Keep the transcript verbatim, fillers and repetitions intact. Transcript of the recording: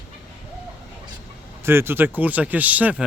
Ty, tutaj kurczak jest szefem.